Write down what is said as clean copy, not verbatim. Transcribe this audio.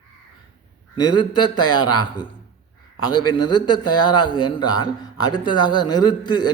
நிறுத்த தயாராகு. ஆகவே நிறுத்த தயாராகு என்றால் அடுத்ததாக நிறுத்து.